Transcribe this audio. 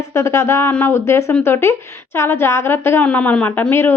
కదా అన్న ఉద్దేశంతో చాలా జాగ్రత్తగా ఉన్నామన్నమాట. మీరు.